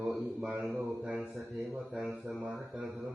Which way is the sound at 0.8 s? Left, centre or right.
Right.